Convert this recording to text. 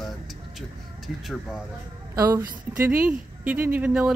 Teacher bought it. Oh, did he? He didn't even know what.